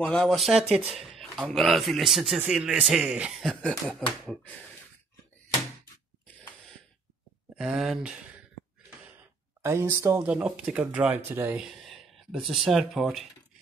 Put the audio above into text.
While I was at it, I'm gonna have to listen to Thin Lizzy. And I installed an optical drive today, but the sad part